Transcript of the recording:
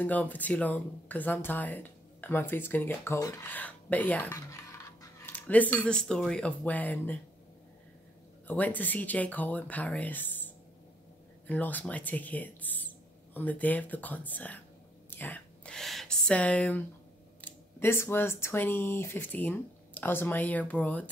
Go on for too long because I'm tired and my food's gonna get cold. But yeah, this is the story of when I went to see J. Cole in Paris and lost my tickets on the day of the concert. Yeah. So this was 2015. I was on my year abroad.